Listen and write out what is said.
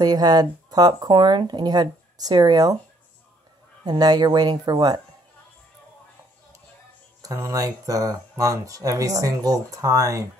So you had popcorn and you had cereal, and now you're waiting for what? Kind of like the lunch every single time.